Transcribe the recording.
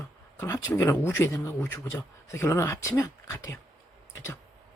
그럼 합치면 결론은 우주에 되는 거야, 우주, 그죠? 그래서 결론은 합치면 같아요. 그죠?